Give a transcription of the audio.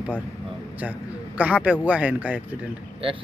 पर। अच्छा, कहाँ पे हुआ है इनका एक्सीडेंट?